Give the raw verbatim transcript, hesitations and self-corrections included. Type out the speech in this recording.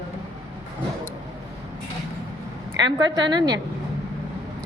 આમ કરતો અનન્યા.